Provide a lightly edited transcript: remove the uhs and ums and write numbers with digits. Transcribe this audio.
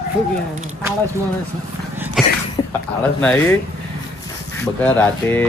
શું કહેવાય? આળસ માણસ. આળસ નહીં બકા, રાતે.